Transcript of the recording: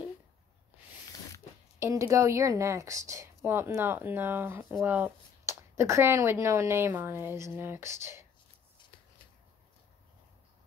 Indigo, you're next. Well, no. Well, the crayon with no name on it is next.